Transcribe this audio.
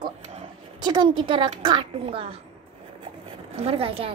Chicken की तरह काटूंगा। मर गया क्या?